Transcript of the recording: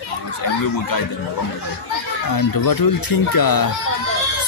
And we will guide them along the way. And what will think?